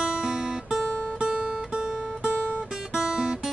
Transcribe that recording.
(no speech)